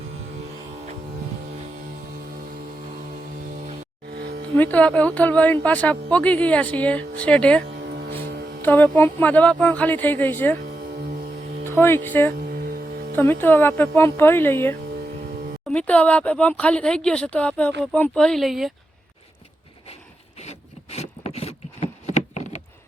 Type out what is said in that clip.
તો મિત્રો, આપણે ઉથલ ભરીને પાછા પગી ગયા છીએ શેઢે. તો હવે પંપમાં દવા પણ ખાલી થઈ ગઈ છે, થોડીક છે. તો મિત્રો, હવે આપણે પંપ ભરી લઈએ. તો મિત્રો, હવે આપણે પંપ ખાલી થઈ ગયો છે, તો આપણે પંપ ભરી લઈએ.